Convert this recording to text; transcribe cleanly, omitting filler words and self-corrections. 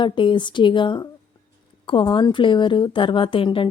టేస్టీగా corn flavour, తర్వాత ఏంటంటే.